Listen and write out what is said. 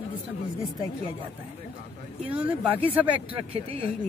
जिसमें बिजनेस तय किया जाता है। इन्होंने बाकी सब एक्ट रखे थे, यही नहीं।